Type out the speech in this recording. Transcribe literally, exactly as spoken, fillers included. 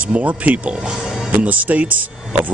More people than the states of